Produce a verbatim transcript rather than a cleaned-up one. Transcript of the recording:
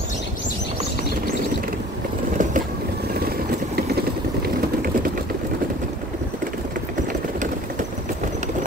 (no speech)